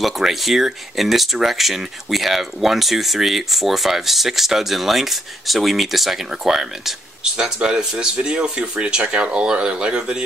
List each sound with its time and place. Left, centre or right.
0.0 s speech: centre